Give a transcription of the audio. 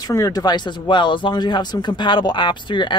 From your device as well, as long as you have some compatible apps through your